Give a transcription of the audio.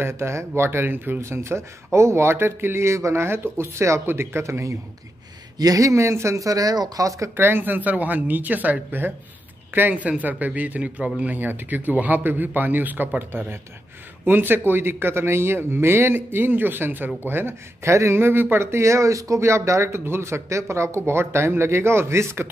रहता है water in fuel sensor, और वो वाटर के लिए ही बना है, तो उससे आपको दिक्कत नहीं होगी। यही मेन सेंसर है और ख़ासकर क्रैंक सेंसर वहाँ नीचे साइड पे है। क्रैंक सेंसर पे भी इतनी प्रॉब्लम नहीं आती क्योंकि वहाँ पे भी पानी उसका पड़ता रहता है, उनसे कोई दिक्कत नहीं है। मेन इन जो सेंसरों को है ना, खैर इनमें भी पड़ती है और इसको भी आप डायरेक्ट धुल सकते हैं, पर आपको बहुत टाइम लगेगा और रिस्क।